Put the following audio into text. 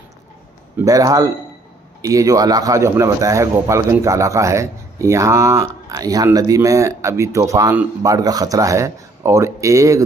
बहरहाल ये जो इलाका जो हमने बताया है गोपालगंज का इलाका है, यहाँ नदी में अभी तूफ़ान बाढ़ का ख़तरा है और एक।